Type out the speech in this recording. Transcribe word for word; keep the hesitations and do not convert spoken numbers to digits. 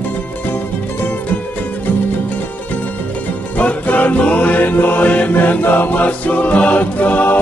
Pakanui nui menda masulaka.